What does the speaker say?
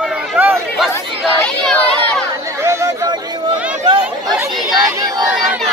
ಬಸ್ಸಿಗಾಗಿ.